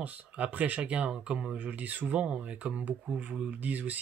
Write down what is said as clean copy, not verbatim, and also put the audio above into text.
Après, chacun, comme je le dis souvent, et comme beaucoup vous le disent aussi,